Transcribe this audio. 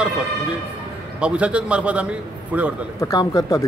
मार्फत, म्हणजे बाबुशाच्याच मार्फत आमी फुडें व्हरतले. तो काम करता.